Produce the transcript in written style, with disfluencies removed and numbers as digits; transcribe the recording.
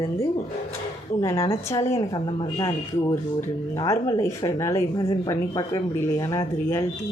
வந்து உன்னை நினச்சாலே எனக்கு அந்த மாதிரி தான் இருக்குது. ஒரு நார்மல் லைஃப்பை என்னால் இமேஜின் பண்ணி பார்க்கவே முடியல. ஏன்னா அது ரியாலிட்டி.